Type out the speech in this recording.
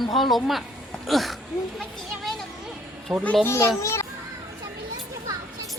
พ่อล้มอ่ะ เมื่อกี้ยังไม่รู้ ชนล้มเลย ฉันมีเรื่องจะบอกฉัน